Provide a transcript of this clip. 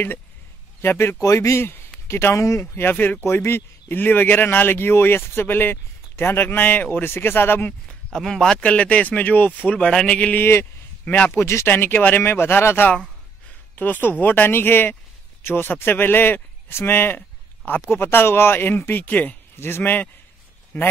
या फिर कोई भी कीटाणु या फिर कोई भी इल्ली वगैरह ना लगी हो, ये सबसे पहले ध्यान रखना है। और इसी के साथ अब हम बात कर लेते हैं इसमें जो फूल बढ़ाने के लिए मैं आपको जिस टॉनिक के बारे में बता रहा था, तो दोस्तों वो टॉनिक है जो सबसे पहले इसमें आपको पता होगा NPK, जिसमें।